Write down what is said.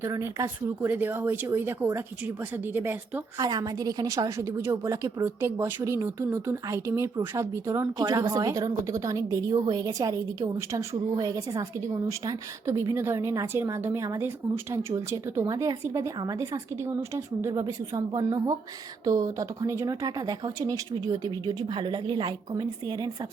বিতরণের কাজ শুরু করে দেওয়া হয়েছে। ওই দেখো, ওরা খিচুড়ি প্রসাদ দিতে ব্যস্ত। আর আমাদের এখানে সরস্বতী পুজো উপলক্ষে প্রত্যেক বছরই নতুন নতুন আইটেমের প্রসাদ বিতরণ করা হয়। বিতরণ করতে করতে অনেক দেরিও হয়ে গেছে। আর এইদিকে অনুষ্ঠান শুরু হয়ে গেছে, সাংস্কৃতিক অনুষ্ঠান। তো বিভিন্ন ধরনের নাচের মাধ্যমে আমাদের অনুষ্ঠান চলছে। তো তোমাদের আশীর্বাদে আমাদের সাংস্কৃতিক অনুষ্ঠান সুন্দরভাবে সুসম্পন্ন হোক। তো ততক্ষণের জন্য টাটা, দেখা হচ্ছে নেক্সট ভিডিওতে। ভিডিওটি ভালো লাগলে like, comment, share and.